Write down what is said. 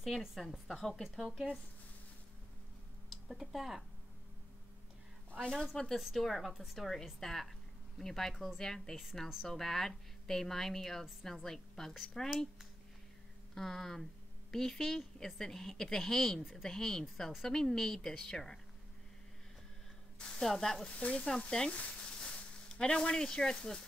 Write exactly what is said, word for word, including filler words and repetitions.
Sanderson's, the Hocus Pocus. Look at that. I noticed what the store about the store is that when you buy clothes there, they smell so bad. They remind me of smells like bug spray. Um, Beefy is an, it's a Hanes. It's a Hanes. So somebody made this shirt. So that was three something. I know one of these shirts was